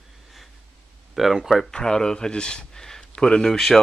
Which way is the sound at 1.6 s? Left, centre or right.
Centre.